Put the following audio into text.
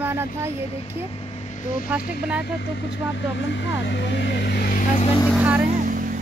बनाना था, ये देखिए, तो फास्टैग बनाया था तो कुछ वहाँ प्रॉब्लम था, तो वही हस्बैंड दिखा रहे हैं।